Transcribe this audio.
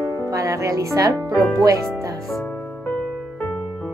Para realizar propuestas.